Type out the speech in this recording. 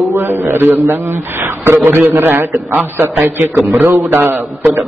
រឿងហ្នឹងគ្រប់រឿងរ៉ាវទាំងអស់សុទ្ធតែជាគំរូដល់ពុទ្ធ។